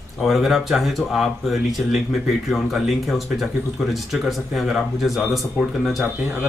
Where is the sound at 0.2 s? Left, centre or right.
Centre.